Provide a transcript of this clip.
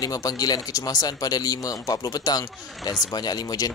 Panggilan kecemasan pada 5.40 petang dan sebanyak 5 jentera.